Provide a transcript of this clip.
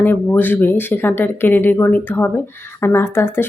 বসবে সেখানটাকে রেডি করে নিতে হবে। আমি আস্তে আস্তে।